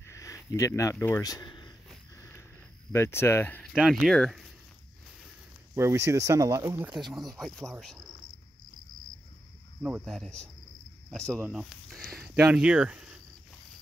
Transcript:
And getting outdoors. But down here, where we see the sun a lot, oh, look, there's one of those white flowers. I don't know what that is. I still don't know. Down here,